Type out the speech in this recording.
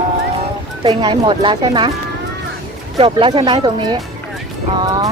เป็นไงหมดแล้วใช่ไหม จบแล้วใช่ไหมตรงนี้ อ๋อ